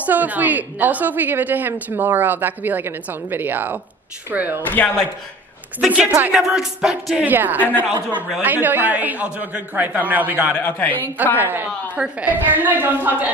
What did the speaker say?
Also, if we give it to him tomorrow, that could be in its own video. True. Yeah, like the gift he never expected. Yeah. And then I'll do a really good cry. I'll do a good cry thumbnail. We got it. Okay. Thank God. Perfect. Erin and I don't talk to